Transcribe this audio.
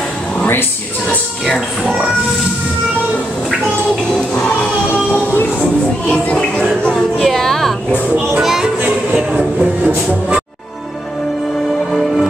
Race you to the scare floor. Yeah.